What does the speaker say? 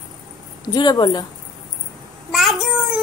জুড়ে বলো।